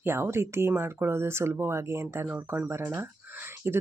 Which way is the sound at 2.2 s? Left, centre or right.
Right.